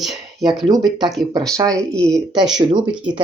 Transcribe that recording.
Як любить, так і вкрашає, і те, що любить, і те,